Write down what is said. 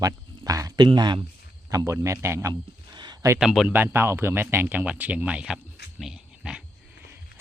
วัดป่าตึงงามตำบลแม่แตง ตำบลบ้านเป้าอำเภอแม่แตงจังหวัดเชียงใหม่ครับนี่นะ